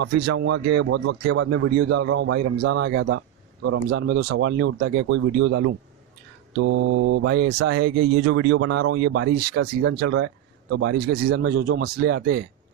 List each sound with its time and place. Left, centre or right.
0.0 s a man's voice: right
6.7 s mantra: right
7.7 s a man's voice: right
8.3 s speech: right
8.5 s a man's voice: right
10.0 s mantra: right
10.8 s a man's voice: right